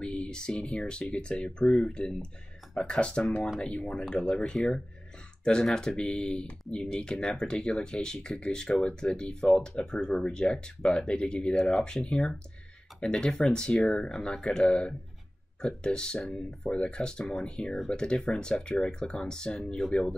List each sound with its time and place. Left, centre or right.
0.0 s speech: centre